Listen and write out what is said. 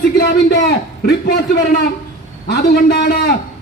ലാബിന്റെ report വരണം. അതുകൊണ്ടാണ്.